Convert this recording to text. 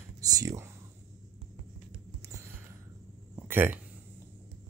See you. Okay.